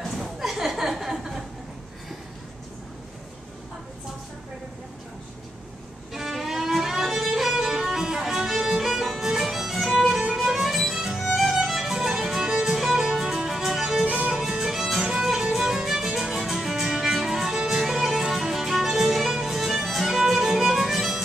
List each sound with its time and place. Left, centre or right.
0.0 s a sound: centre
6.1 s music: centre
14.0 s music: right
14.3 s music: centre